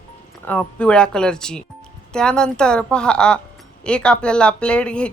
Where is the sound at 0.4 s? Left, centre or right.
Centre.